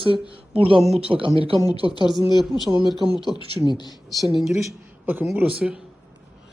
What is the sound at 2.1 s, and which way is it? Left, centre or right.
Speech, centre.